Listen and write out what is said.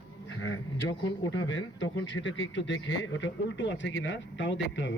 হ্যাঁ, যখন ওঠাবেন তখন সেটাকে একটু দেখে ওটা উল্টো আছে কিনা তাও দেখতে হবে।